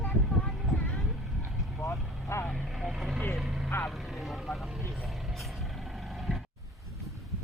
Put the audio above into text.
บอสถ้าผมสังเกตภาพมันลงมาทั้งที่